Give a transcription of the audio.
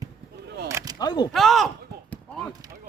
아이고. 형!